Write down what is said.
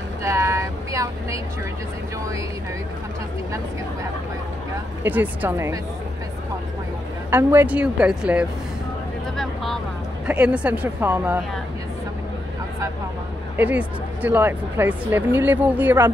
And be out in nature and just enjoy, you know, the fantastic landscape we have in Mallorca. It is stunning. Best part of Mallorca. And where do you both live? We live in Palma. In the centre of Palma. Yeah. Yes, I'm outside Palma. It is a delightful place to live, and you live all the year round.